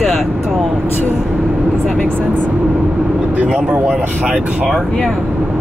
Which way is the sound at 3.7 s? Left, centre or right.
Right.